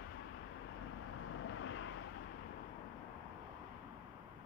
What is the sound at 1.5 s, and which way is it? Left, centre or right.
Vehicle, left.